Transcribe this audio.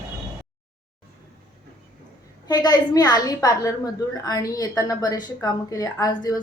हे गाईज, मी आली पार्लरमधून आणि येताना बरेचसे कामं केले आज दिवस.